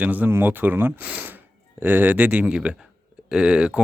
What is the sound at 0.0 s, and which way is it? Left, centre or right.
Speech, right.